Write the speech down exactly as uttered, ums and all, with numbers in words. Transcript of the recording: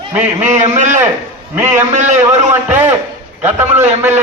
మీ మీ MLA మీ MLA ఎవరు అంటే గతంలో ఎమ్మెల్యే.